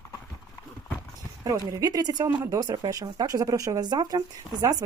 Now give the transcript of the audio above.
Розміри від 37 до 41. Так що запрошую вас завтра за.